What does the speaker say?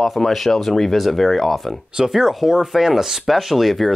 Off of my shelves and revisit very often. So if you're a horror fan, and especially if you're a